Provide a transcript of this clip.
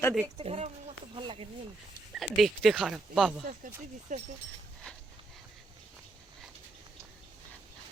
দেখতে দেখতে খারাপ, বাবা। বিশ্বাস কর, তুই বিশ্বাস কর।